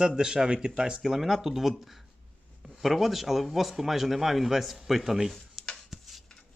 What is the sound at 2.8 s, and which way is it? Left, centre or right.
A man's voice, centre.